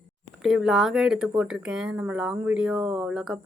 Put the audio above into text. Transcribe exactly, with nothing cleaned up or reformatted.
அப்படியே விலாகாக எடுத்து போட்டிருக்கேன். நம்ம லாங் வீடியோ அவ்வளோக்கா.